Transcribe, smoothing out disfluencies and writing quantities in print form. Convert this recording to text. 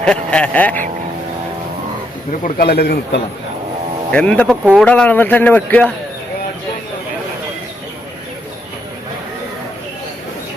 ഇതിന് കൊടുക്കാനുള്ള ഇതിന് നിർത്തണം. എന്തപ്പോ കൂടെ നടന്നിട്ട് തന്നെ വെക്കുക?